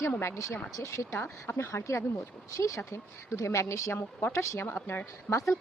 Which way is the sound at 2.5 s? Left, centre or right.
Left.